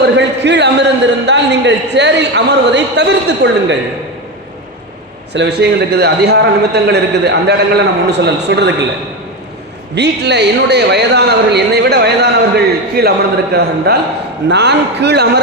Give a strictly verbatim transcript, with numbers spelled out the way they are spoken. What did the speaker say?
அவர்கள் கீழ் அமர்ந்திருந்தால் நீங்கள் சேரில் அமர்வதை தவிர்த்துக் கொள்ளுங்கள். சில விஷயங்கள் இருக்குது, அதிகார நிமித்தங்கள் இருக்குது, அந்த இடங்கள்ல நம்ம ஒன்றும் சொல்ல சொல்றதுக்கு இல்லை. வீட்டில் என்னுடைய வயதானவர்கள், என்னை விட வயதானவர்கள் கீழ் அமர்ந்திருக்கிறார்கள் என்றால் நான் கீழ் அமர.